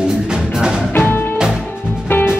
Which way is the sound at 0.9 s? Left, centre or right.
Left.